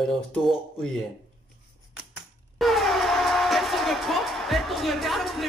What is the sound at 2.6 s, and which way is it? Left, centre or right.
Speech, centre.